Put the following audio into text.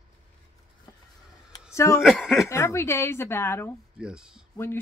So every day is a battle. Yes. When you